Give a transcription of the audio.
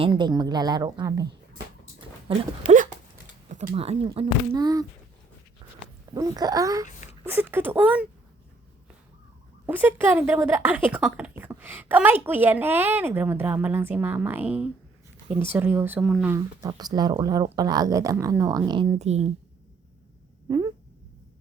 Ending, maglalaro kami. Hala, hala! Tamaan yung ano mo na. Doon ka ah. Usad ka doon. Usad ka. Nagdrama-drama. Aray ko, aray ko. Kamay ko yan eh. Nagdrama-drama lang si mama eh. Hindi seryoso mo na. Tapos laro-laro pala agad ang ano, ang ending. Hmm?